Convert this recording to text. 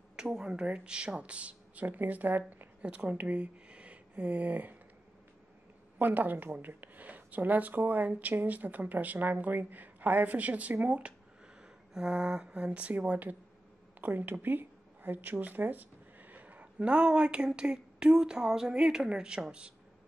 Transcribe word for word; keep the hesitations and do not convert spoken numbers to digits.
two hundred shots. So it means that it's going to be uh, one thousand two hundred. So let's go and change the compression. I'm going high efficiency mode, uh, and see what it's going to be. I choose this. Now I can take two thousand eight hundred shots.